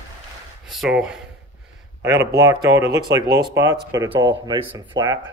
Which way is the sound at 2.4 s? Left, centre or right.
Centre.